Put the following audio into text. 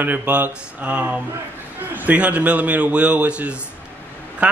$300 bucks. 300 millimeter wheel, which is kind